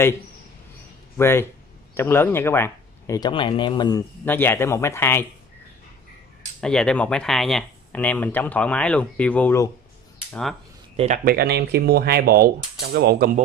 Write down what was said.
V chống lớn nha các bạn. Thì chống này anh em mình nó dài tới 1m2, nó dài tới 1m2 nha, anh em mình chống thoải mái luôn, vi vu luôn. Đó, thì đặc biệt anh em khi mua hai bộ trong cái bộ combo.